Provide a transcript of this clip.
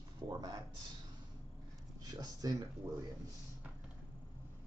Format. Justin Williams.